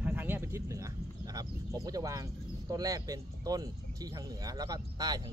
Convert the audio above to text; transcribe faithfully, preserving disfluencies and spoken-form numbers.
ทางทางนี้เป็นทิศเหนือนะครับ ผมก็จะวางต้นแรกเป็นต้นที่ทางเหนือแล้วก็ใต้ทาง